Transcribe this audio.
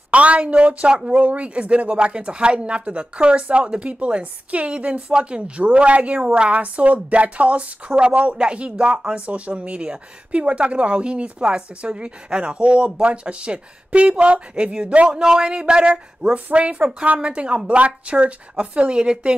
I know Chuck Rodrigue is going to go back into hiding after the curse out the people and scathing fucking dragging Russell Dettol scrub out that he got on social media. People are talking about how he needs plastic surgery and a whole bunch of shit. People, if you don't know any better, refrain from commenting on black church affiliated things.